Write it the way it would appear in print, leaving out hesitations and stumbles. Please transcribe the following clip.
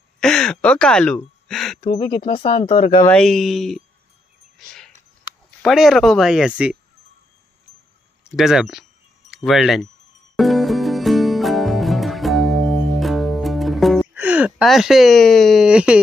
ओ कालू, तू भी कितना शांत और का भाई, पड़े रहो भाई ऐसे। गजब, वेल डन। अरे।